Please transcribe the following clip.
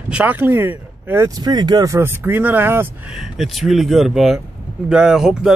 Shockingly, it's pretty good for the screen that it has. It's really good, but I hope that.